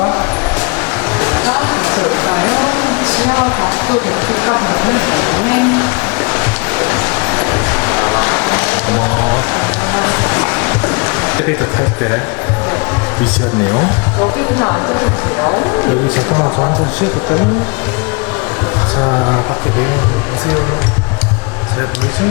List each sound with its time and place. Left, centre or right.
1.2 s music: centre
6.7 s a sound: left
9.9 s music: centre
11.3 s speech: left
13.7 s speech: left
16.3 s speech: left
19.0 s speech: left